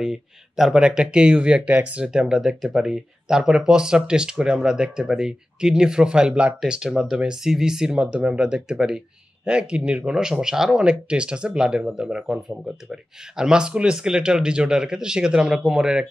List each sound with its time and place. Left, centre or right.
0.0 s speech: centre
1.3 s speech: right
2.0 s speech: centre
6.9 s speech: centre
8.0 s speech: right
10.4 s speech: centre
10.8 s speech: right